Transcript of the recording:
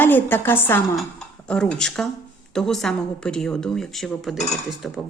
Далі така сама ручка того самого періоду, якщо ви подивитесь, то побачите.